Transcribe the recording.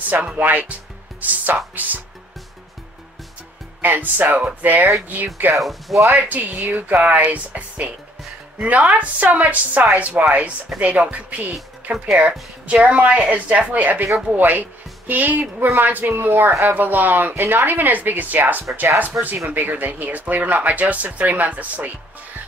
Some white socks. And so there you go. What do you guys think? Not so much size-wise. They don't compare. Jeremiah is definitely a bigger boy. He reminds me more of a long, and not even as big as Jasper. Jasper's even bigger than he is. Believe it or not, my Joseph 3 months asleep.